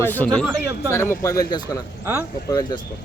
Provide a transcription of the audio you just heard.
వస్తుంది. సరే, 30,000 తీసుకున్నా. 30,000 తీసుకో.